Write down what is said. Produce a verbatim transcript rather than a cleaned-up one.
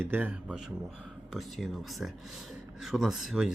Йде, бачимо постійно все. Що у нас сьогодні?